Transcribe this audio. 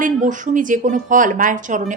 মরশুমি যে কোনো ফল মায়ের চরণে।